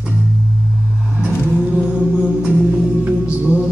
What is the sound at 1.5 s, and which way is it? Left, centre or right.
Music, centre.